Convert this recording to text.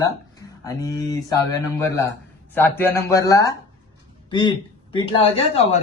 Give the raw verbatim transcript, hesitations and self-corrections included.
आणि सहाव्या नंबरला, सातव्या नंबरला पीठ पीठ लावायचे. चौबार.